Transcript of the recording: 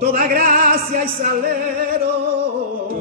Toda gracia y salero.